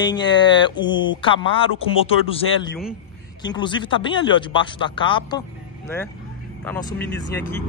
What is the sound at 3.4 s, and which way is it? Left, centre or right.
Speech, centre.